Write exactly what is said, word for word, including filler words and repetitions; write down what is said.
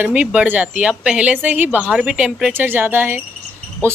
गर्मी बढ़ जाती है। अब पहले से ही बाहर भी टेम्परेचर ज़्यादा है। उस।